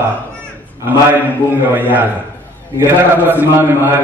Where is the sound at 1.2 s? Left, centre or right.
Right.